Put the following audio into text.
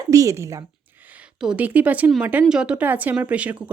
দিয়ে দিলাম। তো দেখতেই পাচ্ছেন মাটন যতটা আছে আমার প্রেশার কুকার।